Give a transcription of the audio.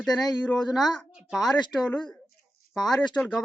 ఈ రోజున ఫారెస్ట్ వాళ్ళు.